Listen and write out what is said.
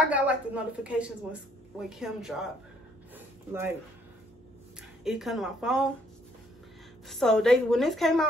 I got like the notifications when Kim dropped, like it come to my phone. So when this came out,